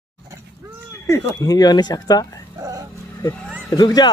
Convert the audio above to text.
ये नहीं सकता, रुक जा।